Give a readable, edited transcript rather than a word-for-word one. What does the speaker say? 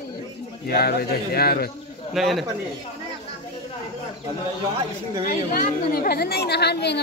ꯌꯥꯔꯣꯏꯗ, ꯌꯥꯔꯣꯏ꯫ ꯅꯛꯑꯦꯅꯦ꯫ ꯐꯖꯅ ꯑꯩꯅ ꯑꯍꯥꯟꯕ꯫